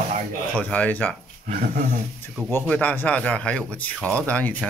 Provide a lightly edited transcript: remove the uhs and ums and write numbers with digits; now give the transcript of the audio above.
考察一下。这个国会大厦这儿还有个桥，咱以前。